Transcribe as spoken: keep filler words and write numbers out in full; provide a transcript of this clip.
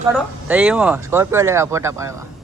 તો એ હું સ્કોર્પિયો લેવા ફોટા પાડવા.